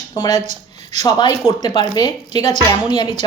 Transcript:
তোমরা সবাই করতে পারবে, ঠিক আছে? এমনই আমি।